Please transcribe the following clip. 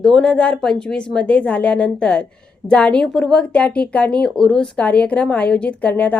2025मध्ये झाल्यानंतर जाणीवपूर्वक त्या ठिकाणी उरूस कार्यक्रम आयोजित करण्यात.